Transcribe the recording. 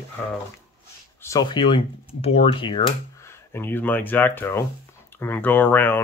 Self-healing board here and use my X-Acto and then go around.